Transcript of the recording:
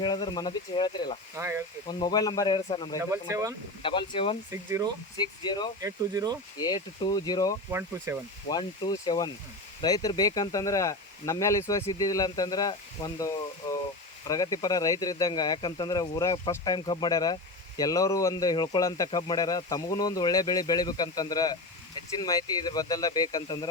ಹೇಳಿದ್ರೆ ಮನ ಬಿಚ್ಚಿ ಹೇಳ್ತಿರಲ್ಲ? ಹಾ, ಹೇಳ್ತೀವಿ. ಒಂದು ಮೊಬೈಲ್ ನಂಬರ್ ಹೇಳಿ ಸರ್ ನಮ್ಮ. 77 77 60 60 820 820 127. 127. ರೈತರು ಬೇಕಂತಂದ್ರ, ನಮ್ಮ ಮೇಲೆ ವಿಶ್ವಾಸ ಇದ್ದಿದ್ದಿಲ್ಲ ಅಂತಂದ್ರ, ಒಂದು ಪ್ರಗತಿಪರ ರೈತರು ಇದ್ದಂಗ. ಯಾಕಂತಂದ್ರ ಊರಾಗ ಫಸ್ಟ್ ಟೈಮ್ ಕಬ್ಬು ಮಾಡ್ಯಾರ, ಎಲ್ಲರೂ ಒಂದು ಹೇಳ್ಕೊಳ್ಳಂತ ಕಬ್ಬು ಮಾಡ್ಯಾರ. ತಮಗೂ ಒಂದು ಒಳ್ಳೆ ಬೆಳೆ ಬೆಳಿಬೇಕಂತಂದ್ರ, ಹೆಚ್ಚಿನ ಮಾಹಿತಿ ಇದ್ರ ಬದ್ದಲ್ಲ ಬೇಕಂತಂದ್ರ.